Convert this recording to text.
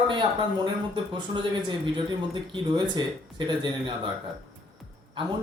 আপনার মনের মধ্যে প্রশ্ন জেগেছে ভিডিওটির মধ্যে কি রয়েছে সেটা জেনে নেওয়া দরকার। এমন।